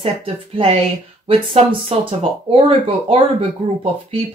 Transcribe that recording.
Deceptive play with some sort of a horrible, horrible group of people.